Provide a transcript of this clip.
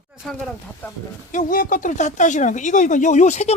산 거랑 다 따보자. 요 위에 것들을 다 따시라는 거. 이거 요 세 개.